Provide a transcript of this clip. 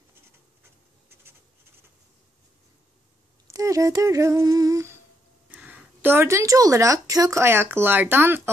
Dördüncü olarak kök ayaklardan.